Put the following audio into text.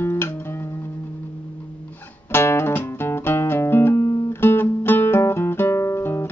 (no speech)